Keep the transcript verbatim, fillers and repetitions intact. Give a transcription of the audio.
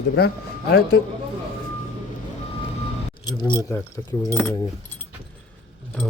Dobra? Ale to... Zrobimy tak, takie urządzenie. Do